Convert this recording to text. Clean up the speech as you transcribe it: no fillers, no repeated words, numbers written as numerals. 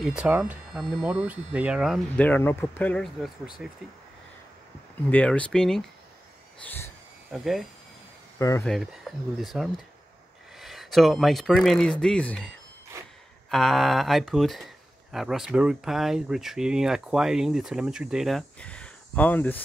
It's armed. Arm the motors. They are armed. There are no propellers. That's for safety. They are spinning. Okay, perfect. I will disarm it. So my experiment is this. I put a Raspberry Pi retrieving, acquiring the telemetry data on the